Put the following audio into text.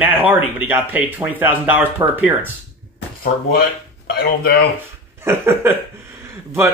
Matt Hardy when he got paid $20,000 per appearance. For what? I don't know. But